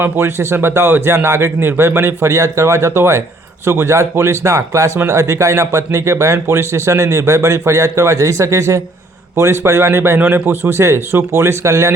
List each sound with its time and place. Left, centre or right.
0.0 s speech: right